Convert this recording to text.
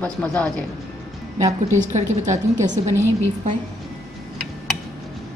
बस मज़ा आ जाएगा। मैं आपको टेस्ट करके बताती हूँ कैसे बने हैं बीफ पाई।